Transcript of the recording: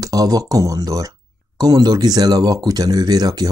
A Vak Komondor. Komondor Gizella vak kutyanővére, aki.